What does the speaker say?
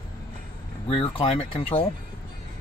Rear climate control.